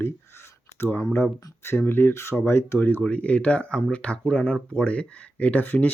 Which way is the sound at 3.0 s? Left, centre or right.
Centre.